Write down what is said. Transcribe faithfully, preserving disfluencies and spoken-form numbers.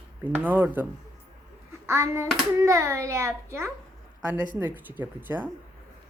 Bilmiyordum. Annesini de öyle yapacağım. Annesini de küçük yapacağım.